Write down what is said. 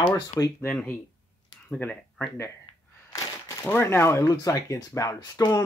Power sweep, then heat. Look at that, right there. Well, right now it looks like it's about to storm.